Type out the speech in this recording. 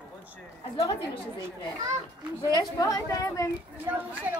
אז לא רצינו שזה יקרה. ויש פה את האבן.